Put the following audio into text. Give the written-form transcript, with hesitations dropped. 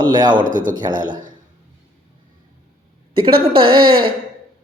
लय आवडतो तो खेळायला. तिकडे कुठं आहे?